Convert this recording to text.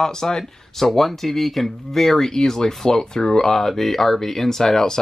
outside. So one TV can very easily float through the RV inside, outside.